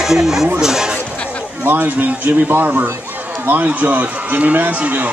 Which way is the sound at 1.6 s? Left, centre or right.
Right.